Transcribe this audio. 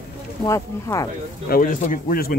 What we have? We're just looking. We're just.